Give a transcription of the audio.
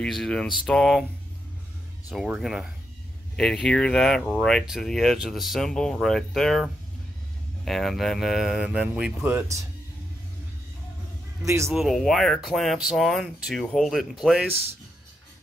Easy to install. So we're gonna adhere that right to the edge of the cymbal right there. And then we put these little wire clamps on to hold it in place.